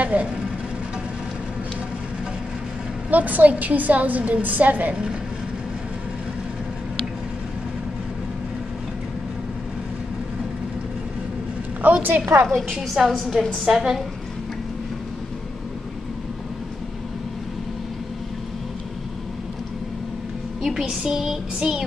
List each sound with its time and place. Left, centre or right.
0.0 s speech: right
3.1 s a woman's voice: right
11.8 s a woman's voice: right
12.4 s a woman's voice: centre
12.7 s a woman's voice: centre
13.2 s a woman's voice: centre
13.7 s a woman's voice: centre
20.6 s speech: centre